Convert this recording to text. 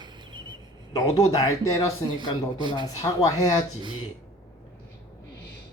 너도 날 때렸으니까 너도 날 사과해야지.